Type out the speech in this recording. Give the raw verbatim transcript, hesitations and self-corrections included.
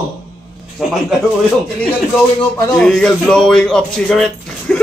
Sa Mandaluyong. Illegal blowing of ano? Illegal blowing of cigarette.